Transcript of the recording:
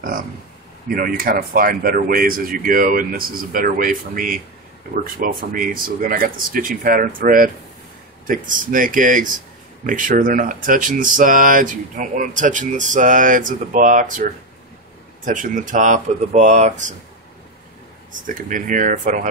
You know, you kind of find better ways as you go, and this is a better way for me. It works well for me. So then I got the stitching pattern thread. Take the snake eggs, make sure they're not touching the sides. You don't want them touching the sides of the box or touching the top of the box. Stick them in here. If I don't have